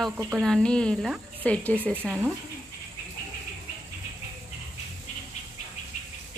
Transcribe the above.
ఒక్కొక్క దాన్ని ఇలా సెట్ చేసేసాను.